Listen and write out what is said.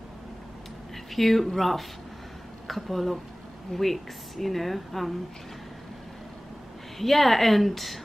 A few rough couple of weeks, you know. Yeah, and